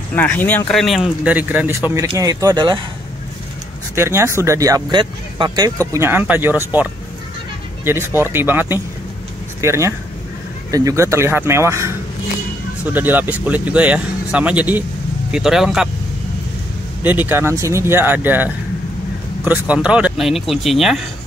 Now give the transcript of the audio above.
Nah, ini yang keren yang dari Grandis pemiliknya itu adalah setirnya sudah di-upgrade pakai kepunyaan Pajero Sport. Jadi sporty banget nih setirnya dan juga terlihat mewah. Sudah dilapis kulit juga ya. Sama jadi fiturnya lengkap. Dia di kanan sini dia ada cruise control. Nah, ini kuncinya.